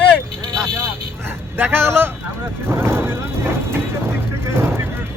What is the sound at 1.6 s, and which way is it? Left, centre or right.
Speech, right.